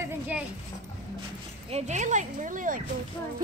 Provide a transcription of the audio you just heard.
Than Jay. Yeah, Jay like really like goes.